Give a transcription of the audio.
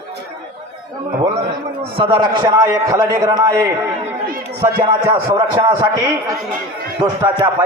बोला. सदरक्षणाय खलनिग्रहणाय, सज्जनाच्या संरक्षणासाठी, दुष्टाच्या.